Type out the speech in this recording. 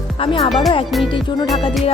আমি আবারও 1 মিনিটের জন্য ঢাকা দিয়ে।